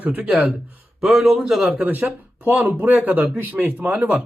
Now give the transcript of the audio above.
Kötü geldi. Böyle olunca da arkadaşlar puanın buraya kadar düşme ihtimali var.